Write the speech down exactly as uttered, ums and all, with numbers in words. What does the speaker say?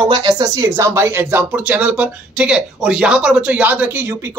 S S C exam by Exampur channel पर, ठीक है। और यहां पर बच्चों याद रखिए यूपी।